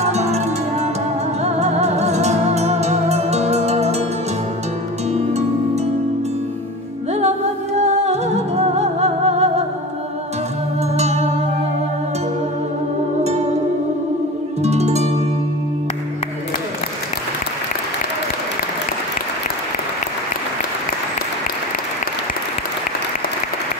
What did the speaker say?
De la mañana.